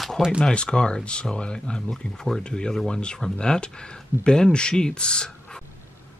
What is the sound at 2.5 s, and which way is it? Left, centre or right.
Speech, centre.